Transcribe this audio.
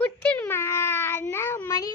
குத்துணுமா? மணி.